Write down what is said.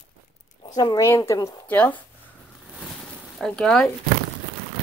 Some random stuff I got.